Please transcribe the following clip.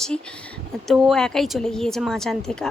তো ও একাই চলে গিয়েছে মাছ আনতে।